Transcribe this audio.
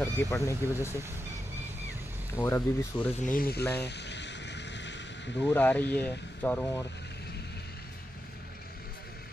सर्दी पड़ने की वजह से। और अभी भी सूरज नहीं निकला है, दूर आ रही है चारों ओर।